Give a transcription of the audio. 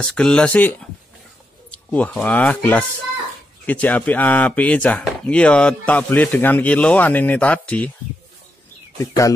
Gelas sih. Wah, gelas iki api-api cah. Iki ya tak beli dengan kiloan ini tadi. 3.